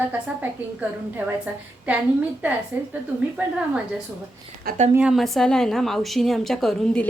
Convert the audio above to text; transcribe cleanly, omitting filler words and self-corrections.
कसा पॅकिंग करून ठेवायचा त्यानिमित्त असेल तर तुम्ही पण राहा माझ्यासोबत. आता मी हा मसाला आहे ना, मावशीने आमच्या करून दिले.